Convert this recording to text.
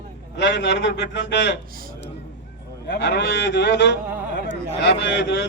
అలాగే నలుగురు బిడ్డలుంటే 65,000, 55,000.